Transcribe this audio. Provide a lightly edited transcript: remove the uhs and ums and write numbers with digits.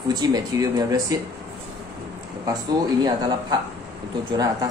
Fuji material punya rear seat. Lepas tu ini adalah part untuk joran atas.